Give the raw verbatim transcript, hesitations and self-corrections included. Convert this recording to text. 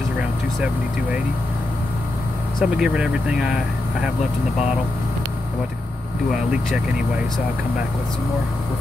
Around two seventy, two eighty. So I'm gonna give it everything I, I have left in the bottle. I want to do a leak check anyway, so I'll come back with some more.